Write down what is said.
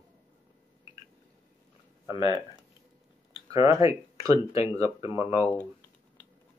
I mean, 'cause I hate putting things up in my nose.